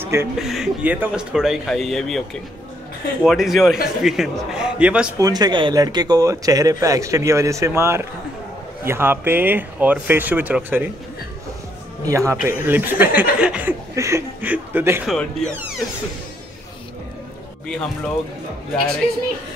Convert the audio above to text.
ये तो बस थोड़ा ही खाई, ये भी okay. What is your experience? ये बस स्पून से खाए लड़के को चेहरे पे एक्सीडेंट की वजह से मार यहाँ पे और फेस విచ్ ఒకసారి यहाँ पे लिप्स पे। तो देखो इंडिया अभी हम लोग जा रहे।